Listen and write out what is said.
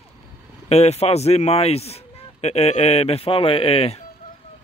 Fazer mais, me fala,